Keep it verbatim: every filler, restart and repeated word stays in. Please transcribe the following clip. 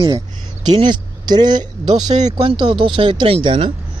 Mira, tienes tres, doce, ¿cuánto? doce treinta, ¿no?